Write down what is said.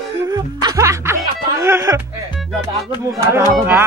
Nggak takut muka.